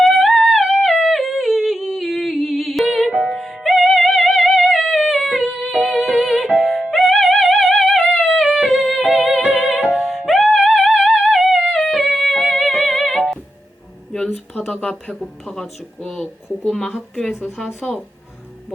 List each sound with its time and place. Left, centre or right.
0.0 s yodeling: centre
3.2 s music: centre
9.1 s music: centre
14.7 s speech: centre
16.6 s speech: centre